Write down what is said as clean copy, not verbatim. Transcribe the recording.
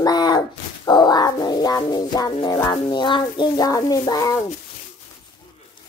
Bang.